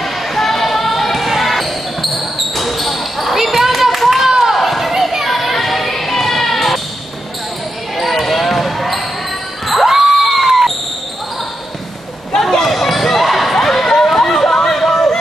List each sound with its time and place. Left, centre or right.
0.0 s a sound: centre
1.2 s basketball bounce: centre
3.3 s a sound: centre
4.4 s run: centre
5.2 s children playing: centre
8.0 s basketball bounce: centre
9.8 s crowd: centre
12.4 s basketball bounce: centre
14.3 s chatter: centre
14.7 s chatter: centre